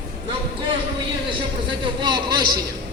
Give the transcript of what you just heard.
Нам кожному є за що просити у Бога прощення.